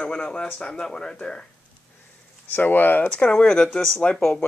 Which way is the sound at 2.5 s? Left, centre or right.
Left.